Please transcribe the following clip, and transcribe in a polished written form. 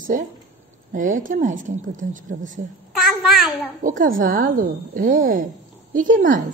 Você? É, o que mais que é importante para você? Cavalo. O cavalo? É. E que mais?